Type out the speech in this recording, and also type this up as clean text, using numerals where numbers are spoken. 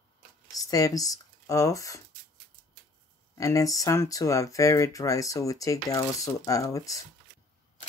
stems off, and then some too are very dry, so we take that also out.